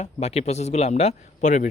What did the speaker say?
বাকি প্রসেসগুলো আমরা পরে।